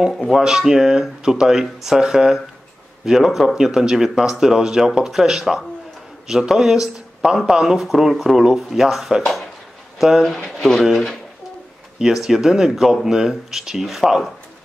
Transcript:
Właśnie tutaj cechę wielokrotnie ten 19 rozdział podkreśla, że to jest Pan Panów, Król Królów, Jahwe. Ten, który jest jedyny godny czci i chwały.